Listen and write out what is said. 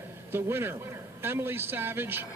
The winner, Emily Savage.